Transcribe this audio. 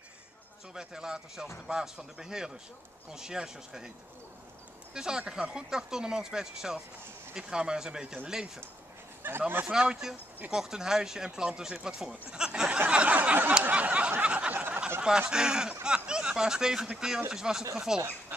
Zo werd hij later zelfs de baas van de beheerders, conciërges geheten. De zaken gaan goed, dacht Tonnemans bij zichzelf. Ik ga maar eens een beetje leven. Hij nam een vrouwtje, kocht een huisje en plantte zich wat voort. Een paar stevige kereltjes was het gevolg.